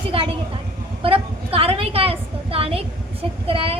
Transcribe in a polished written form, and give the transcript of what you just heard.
गाडी घेतात. परत कारणही काय असतं, तर अनेक शेतकऱ्या.